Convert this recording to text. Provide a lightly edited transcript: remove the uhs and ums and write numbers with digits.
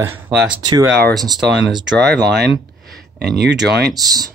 Last 2 hours installing this driveline and U-joints.